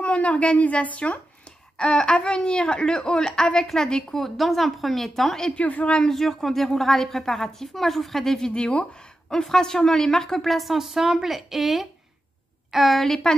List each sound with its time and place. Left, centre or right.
0.0 s a woman's voice: left; by 4.2 s centre
4.2 s a woman's voice: centre
5.6 s a woman's voice: left
5.9 s a woman's voice: centre
8.9 s a sound: left
9.4 s a woman's voice: centre
10.5 s a woman's voice: centre
13.0 s a woman's voice: centre